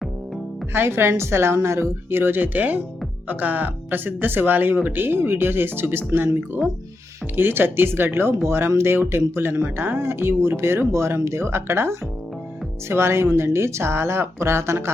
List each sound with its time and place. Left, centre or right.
0.7 s speech: right